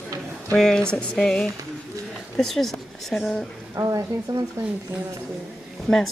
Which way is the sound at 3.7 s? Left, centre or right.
Right.